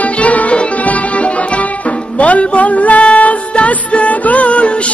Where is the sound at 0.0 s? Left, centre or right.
Left.